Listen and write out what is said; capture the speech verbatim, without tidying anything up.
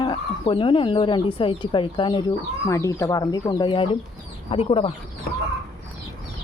പൊന്നൂന് എന്തോ രണ്ട് ദിവസമായിട്ട് കഴിക്കാനൊരു മടി കേട്ടോ. പറമ്പിൽ കൊണ്ടുപോയാലും അതിൽ കൂടെ വാ.